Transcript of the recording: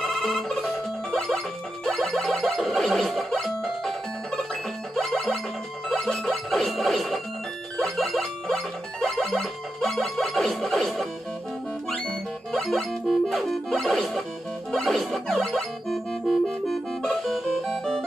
(no speech)